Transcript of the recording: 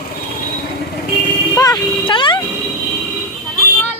বাহ, চালা।